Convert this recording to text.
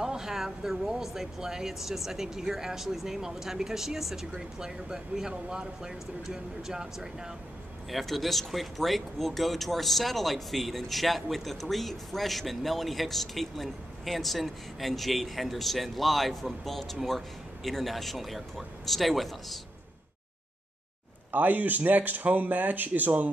All have their roles they play. It's just, I think you hear Ashley's name all the time because she is such a great player, but we have a lot of players that are doing their jobs right now. After this quick break, we'll go to our satellite feed and chat with the three freshmen, Melanie Hicks, Caitlin Hansen, and Jade Henderson, live from Baltimore International Airport. Stay with us. IU's next home match is on